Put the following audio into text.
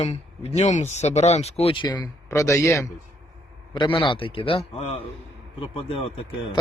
Днем собираємо, скочуємо, продаємо. Времена такі, да? А пропаде отаке.